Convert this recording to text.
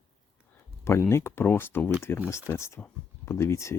Пальник просто витвір мистецтва. Подивіться,